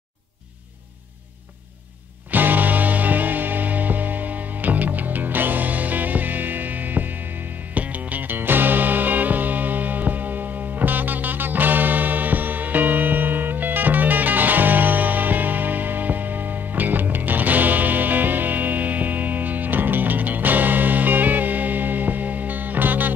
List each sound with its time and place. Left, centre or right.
2.3 s music: right